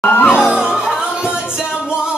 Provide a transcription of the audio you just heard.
Know how much I want.